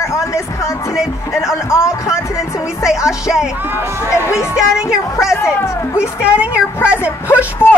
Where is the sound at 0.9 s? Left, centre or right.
Centre.